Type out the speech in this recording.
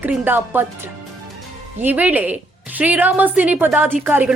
ಪತ್ರ. ಈ ವೇಳೆ ಶ್ರೀರಾಮ ಸೇನೆ ಪದಾಧಿಕಾರಿಗಳು.